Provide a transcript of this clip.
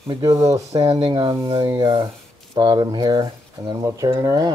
Let me do a little sanding on the bottom here, and then we'll turn it around.